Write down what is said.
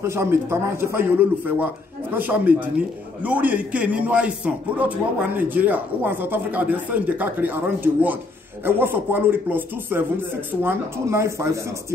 Special made tá a máa ń ṣe fẹ́yìn olólùfẹ́ wa, special made ní lórí èyíkéyìí nínú àìsàn. Product wa wà ní Nàìjíríà, ó wà ní South Africa, dẹ̀ send káàkiri around the world. Ẹ WhatsApp wa lórí +27 61 295 6.